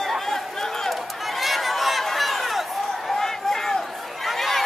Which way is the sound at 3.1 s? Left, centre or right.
Centre.